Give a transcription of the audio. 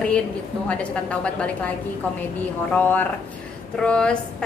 Gitu. Ada Setan Taubat balik lagi, komedi horor. Terus.